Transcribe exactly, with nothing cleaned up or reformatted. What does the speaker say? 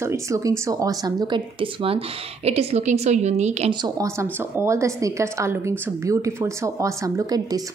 So it's looking so awesome. Look at this one. It is looking so unique and so awesome. So all the sneakers are looking so beautiful, so awesome. Look at this.